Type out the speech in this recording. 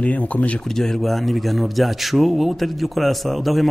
Mukomeje kuryoherwa n'ibiganiro byacu. Wowe utari ukora udahwema.